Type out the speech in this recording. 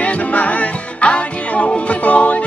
Of mine. I get home before.